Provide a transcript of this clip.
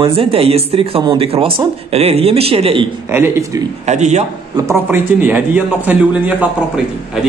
Un هي strictement décroissante، غير هي ماشي على I، على f de I. هذه هي ال propriété، هذه هي النقطة الأولانية في la propriété هذه.